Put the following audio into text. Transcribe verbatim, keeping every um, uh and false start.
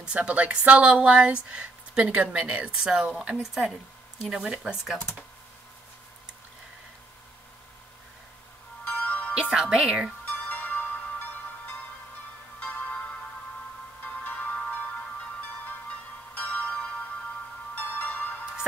Stuff, but like solo wise, it's been a good minute, so I'm excited. You know what? Let's go. It's a bear.